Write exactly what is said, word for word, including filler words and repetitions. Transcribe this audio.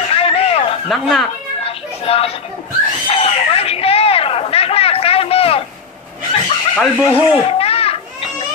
Kalbo. Naknak. Monster. Naknak, kalbo. Kalbo who?